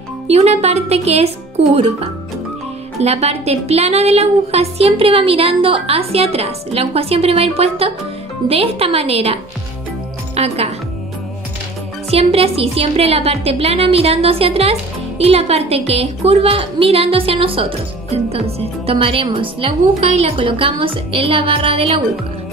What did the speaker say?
y una parte que es curva. La parte plana de la aguja siempre va mirando hacia atrás. La aguja siempre va a ir puesta de esta manera, acá. Siempre así, siempre la parte plana mirando hacia atrás y la parte que es curva mirando hacia nosotros. Entonces tomaremos la aguja y la colocamos en la barra de la aguja.